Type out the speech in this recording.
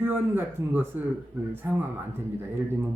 표현 같은 것을 사용하면 안 됩니다. 예를 들면.